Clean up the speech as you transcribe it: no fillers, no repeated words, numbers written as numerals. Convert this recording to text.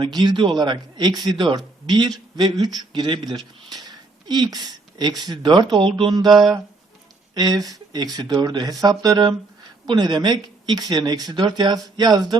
Girdi olarak eksi 4, 1 ve 3 girebilir. X eksi 4 olduğunda f eksi 4'ü hesaplarım. Bu ne demek? X yerine eksi 4 yaz. Yazdım.